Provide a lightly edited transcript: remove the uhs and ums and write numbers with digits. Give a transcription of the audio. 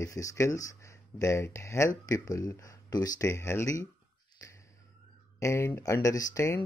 Skills that help people to stay healthy and understand.